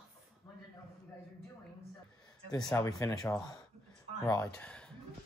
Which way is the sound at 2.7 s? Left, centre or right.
Centre.